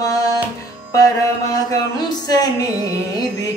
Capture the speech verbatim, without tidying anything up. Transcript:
Paramahamsa Needhi.